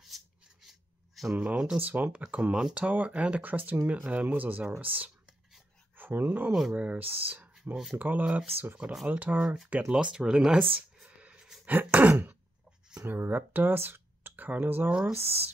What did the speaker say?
A Mountain Swamp, a Command Tower, and a Cresting Mosasaurus. For normal rares, Molten Collapse, we've got an Altar, Get Lost, really nice. Raptors, Carnosaurus,